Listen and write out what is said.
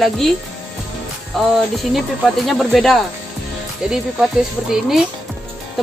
Lagi di sini pipa T-nya berbeda. Jadi pipa T seperti ini.